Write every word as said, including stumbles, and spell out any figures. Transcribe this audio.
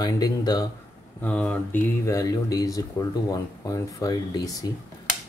Finding the uh, D value, D is equal to one point five D C.